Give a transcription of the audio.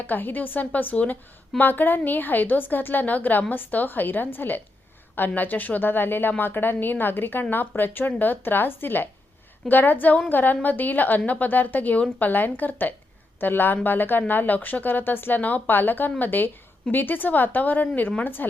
काही दिवसांपासून माकडांनी हैदोस घातल्यानं ग्रामस्थ हैराण झालेत. अन्नाच्या शोधात आलेल्या माकडांनी नागरिकांना प्रचंड त्रास दिलाय. घरात जाऊन घरांमधील अन्नपदार्थ घेऊन पलायन करतायत, तर लहान बालकांना लक्ष्य करत असल्यानं पालकांमध्ये भीतीचं वातावरण निर्माण झालं.